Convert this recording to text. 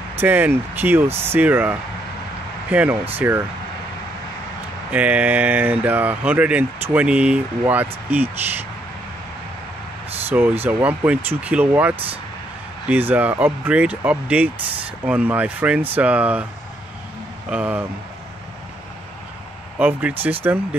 10 Kyocera panels here, and 120 watt each. So it's a 1.2 kilowatts. This upgrade update on my friend's off-grid system.